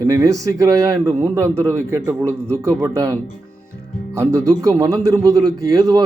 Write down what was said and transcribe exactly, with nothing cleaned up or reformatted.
என்னை நேசிக்கிறாயா என்று மூன்றாம் தடவை கேட்ட பொழுது துக்கப்பட்டான். அந்த துக்கம் மனம் திரும்புதலுக்கு ஏதுவாக.